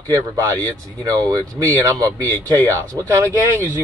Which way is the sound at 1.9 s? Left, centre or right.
Right.